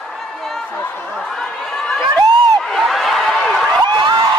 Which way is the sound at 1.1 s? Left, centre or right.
Centre.